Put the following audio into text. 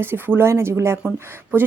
ফুল হয় না, যেগুলো এখন প্রচুর।